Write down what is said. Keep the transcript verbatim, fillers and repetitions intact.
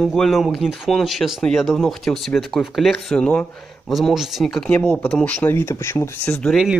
Угольного магнитофона, честно, я давно хотел себе такой в коллекцию, но возможности никак не было, потому что на Авито почему-то все сдурели.